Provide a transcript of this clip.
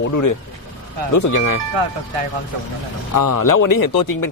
ดูดิ รู้สึกยังไง ก็ตกใจความสูงนั่นแหละ แล้ววันนี้เห็นตัวจริงเป็น